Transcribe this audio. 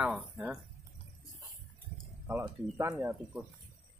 Ya. Kalau di hutan ya tikus.